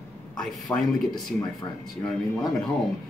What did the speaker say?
I finally get to see my friends. You know what I mean? When I'm at home,